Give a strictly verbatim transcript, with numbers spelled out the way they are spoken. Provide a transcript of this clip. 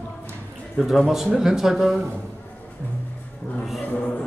Եվ դրա մասին էլ հենց հայտարարել եմ։